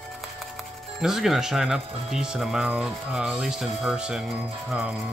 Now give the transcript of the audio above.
This is going to shine up a decent amount, at least in person.